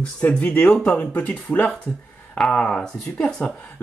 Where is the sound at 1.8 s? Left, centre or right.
Centre.